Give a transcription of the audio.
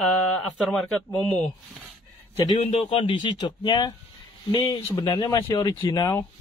Aftermarket Momo. Jadi untuk kondisi joknya ini sebenarnya masih original.